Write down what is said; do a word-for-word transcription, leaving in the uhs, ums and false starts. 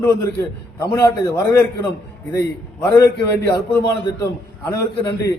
வந்திருக்கு. தமிழ்நாட்டை இதை வரவேற்கணும். இதை வரவேற்க வேண்டிய அற்புதமான திட்டம். அனைவருக்கும் நன்றி.